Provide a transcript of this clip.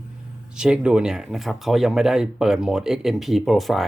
เช็คดูเนี่ยนะครับเขายังไม่ได้เปิดโหมด XMP Profile.